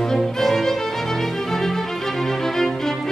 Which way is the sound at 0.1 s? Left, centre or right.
Centre.